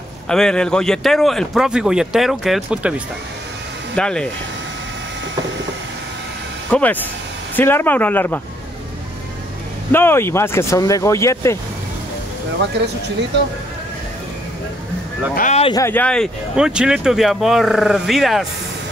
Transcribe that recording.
A ver, el golletero, el profe golletero, que es el punto de vista. Dale. ¿Cómo es? ¿Sí la arma o no la arma? No, y más que son de gollete. ¿Pero va a querer su chilito? Ay, ay, ay, un chilito de mordidas.